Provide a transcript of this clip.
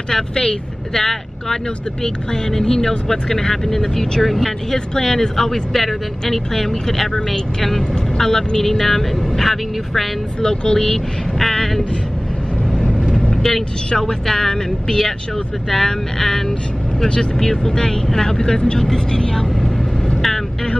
To have faith that God knows the big plan and he knows what's going to happen in the future, and his plan is always better than any plan we could ever make. And I love meeting them and having new friends locally and getting to show with them and be at shows with them, and it was just a beautiful day. And I hope you guys enjoyed this video. And I hope